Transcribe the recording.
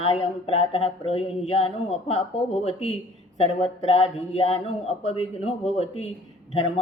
सायं प्रातः प्रयुञ्जानो अपापो भवति, सर्वत्राधीयानो अपविघ्नो भवति। धर्म।